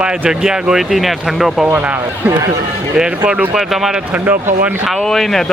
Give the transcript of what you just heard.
ભાઈ, જગ્યા ગોઈતી ને ઠંડો પવન આવે. એરપોર્ટ ઉપર તમારે ઠંડો પવન ખાવો હોય ને તો.